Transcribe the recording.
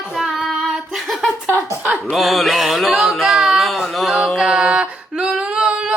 Ta, ta, ta, ta. Lo, lo, lo, Luka, lo, lo, lo. Luka, lu, lu, lu, lu.